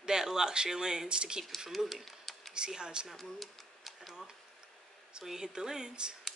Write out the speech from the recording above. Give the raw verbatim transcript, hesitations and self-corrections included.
That locks your lens to keep it from moving. You see how it's not moving at all? So when you hit the lens,